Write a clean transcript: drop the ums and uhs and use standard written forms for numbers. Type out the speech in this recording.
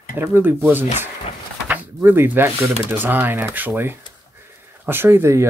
That it really wasn't really that good of a design, actually. I'll show you the